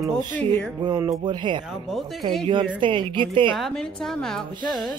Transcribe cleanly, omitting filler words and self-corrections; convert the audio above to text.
Both in here. We don't know what happened. Y'all both okay, you understand? You get that? 5-minute timeout because.